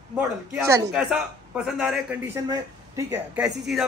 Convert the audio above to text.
Model कि आपको कैसा पसंद आ रहा है कंडीशन में, ठीक है, कैसी चीज।